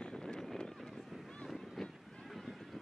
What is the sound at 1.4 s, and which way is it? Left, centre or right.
Boat, centre.